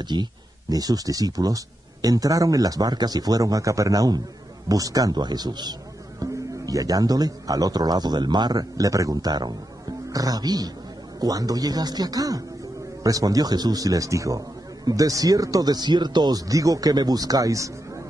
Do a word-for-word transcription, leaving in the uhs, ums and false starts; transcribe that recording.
Allí, ni sus discípulos, entraron en las barcas y fueron a Capernaúm, buscando a Jesús. Y hallándole al otro lado del mar, le preguntaron: Rabí, ¿cuándo llegaste acá? Respondió Jesús y les dijo: De cierto, de cierto os digo que me buscáis,